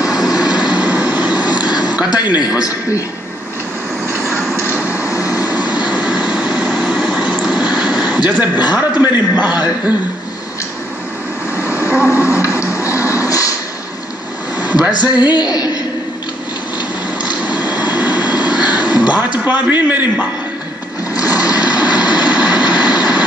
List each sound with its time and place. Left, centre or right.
0.2 s vehicle: left
0.7 s train: centre
1.6 s a sound: left
2.0 s a woman's voice: left
4.3 s vehicle: centre
4.7 s vehicle: centre
8.6 s a man's voice: centre
11.5 s vehicle: centre
12.5 s a sound: left
14.6 s a sound: centre
15.0 s a woman's voice: left
17.2 s vehicle: centre